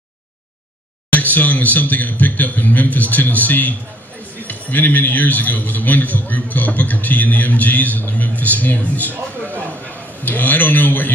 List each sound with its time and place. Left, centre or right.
1.1 s a man's voice: left